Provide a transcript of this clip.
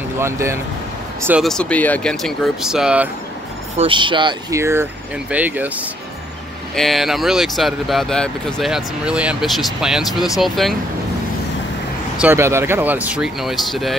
London. So this will be Genting Group's first shot here in Vegas. And I'm really excited about that because they had some really ambitious plans for this whole thing. Sorry about that, I got a lot of street noise today.